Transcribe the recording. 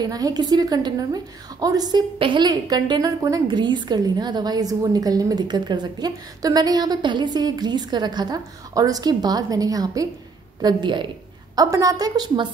लेना है किसी भी कंटेनर में और उससे पहले कंटेनर को ना ग्रीस कर लेना, अदरवाइज वो निकलने में दिक्कत कर सकती है। तो मैंने यहाँ पे पहले से ये ग्रीस कर रखा था और उसके बाद मैंने यहाँ पे रख दिया है। अब बनाते हैं कुछ।